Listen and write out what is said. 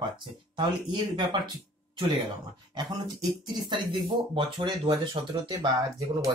পাচ্ছে। তাহলে এর ব্যাপার চলে গেল আমার। এখন হচ্ছে 31 তারিখ দেখবো বছরে 2017-তে বা যে কোনো।